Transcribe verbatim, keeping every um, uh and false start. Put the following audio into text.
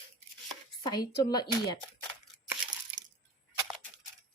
ใสจนละเอียด